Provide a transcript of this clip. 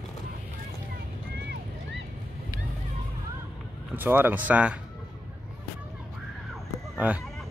Con chó ở đằng xa. Đây.